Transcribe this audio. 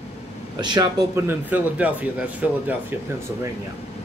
A shop opened in Philadelphia, that's Philadelphia, Pennsylvania.